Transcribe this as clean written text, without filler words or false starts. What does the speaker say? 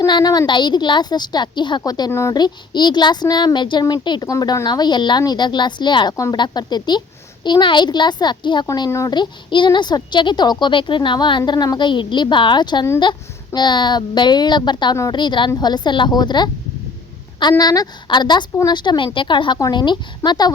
ನಾನು ಒಂದು 5 ಗ್ಲಾಸಷ್ಟು ಅಕ್ಕಿ ಹಾಕೋತೇನೆ ನೋಡಿರಿ. ಈ ಗ್ಲಾಸ್ನ ಮೆಜರ್ಮೆಂಟ್ ಇಟ್ಕೊಂಡ್ಬಿಡೋಣ ನಾವು, ಎಲ್ಲಾನು ಇದೇ ಗ್ಲಾಸ್ಲೇ ಅಳ್ಕೊಂಬಿಡಕ್ಕೆ ಬರ್ತೈತಿ. ಈಗ ನಾ 5 ಗ್ಲಾಸ್ ಅಕ್ಕಿ ಹಾಕೊಂಡೇನಿ ನೋಡಿರಿ. ಇದನ್ನು ಸ್ವಚ್ಛಾಗಿ ತೊಳ್ಕೊಬೇಕ್ರಿ ನಾವು, ಅಂದ್ರೆ ನಮಗೆ ಇಡ್ಲಿ ಭಾಳ ಚಂದ ಬೆಳ್ಳಗೆ ಬರ್ತಾವೆ ನೋಡಿರಿ. ಇದ್ರಂದು ಹೊಲಸೆಲ್ಲ ಹೋದ್ರೆ. ಅದು ನಾನು ಅರ್ಧ ಸ್ಪೂನಷ್ಟು ಮೆಂತ್ಯಕಾಳು ಹಾಕೊಂಡೇನಿ. ಮತ್ತು.